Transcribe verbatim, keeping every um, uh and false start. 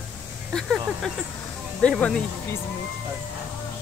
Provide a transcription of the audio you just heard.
Де вони їх візьмуть?